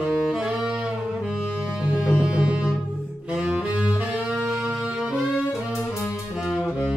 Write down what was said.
(no speech)